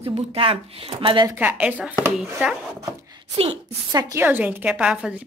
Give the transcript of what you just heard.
Que botar, mas vai ficar essa fita. Sim, isso aqui, ó, gente, que é para fazer.